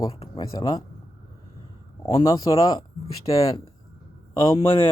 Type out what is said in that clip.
Korktuk mesela. Ondan sonra işte Almanya.